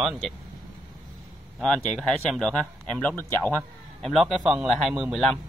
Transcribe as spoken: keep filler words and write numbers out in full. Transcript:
Đó anh chị. Đó, anh chị có thể xem được ha. Em lót đít chậu ha. Em lót cái phân là hai mươi mười lăm.